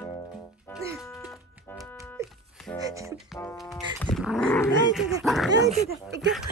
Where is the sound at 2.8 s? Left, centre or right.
Centre.